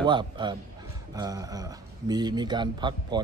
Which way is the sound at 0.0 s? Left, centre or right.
Centre.